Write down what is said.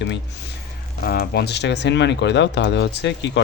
তুমি 50 টাকা send money করে দাও, তাহলে হচ্ছে কী।